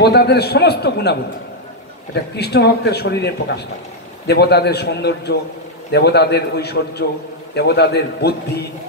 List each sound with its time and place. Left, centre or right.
0.0 s a man's voice: left
2.3 s a man's voice: left